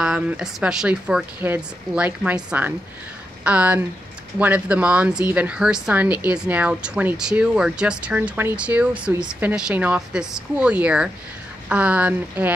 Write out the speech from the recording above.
especially for kids like my son. One of the moms, even her son is now 22 or just turned 22, so he's finishing off this school year.